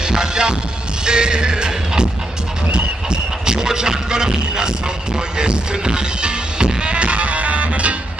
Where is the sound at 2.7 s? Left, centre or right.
Centre.